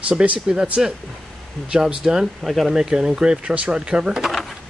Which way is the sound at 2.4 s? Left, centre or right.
Centre.